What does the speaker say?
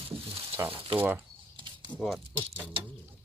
สองตัว รวด